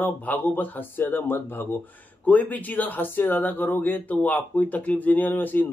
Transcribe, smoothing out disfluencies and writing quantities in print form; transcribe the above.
भागो, बस हद से ज्यादा मत भागो। कोई भी चीज आप हद से ज्यादा करोगे तो वो आपको ही तकलीफ देने वाली। वैसे।